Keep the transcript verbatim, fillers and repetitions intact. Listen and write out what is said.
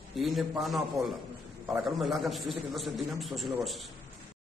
Είναι πάνω απ' όλα. Παρακαλούμε, ελάτε να ψηφίσετε και δώστε δύναμη στο σύλλογό σας.